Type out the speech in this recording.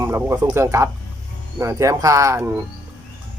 แล้วผมก็ส่งเครื่องกลับ แถมค่าอัน